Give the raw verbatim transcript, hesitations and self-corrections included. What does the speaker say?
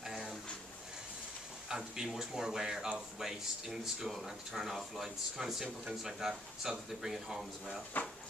Um, and to be much more aware of waste in the school and to turn off lights, kind of simple things like that, so that they bring it home as well.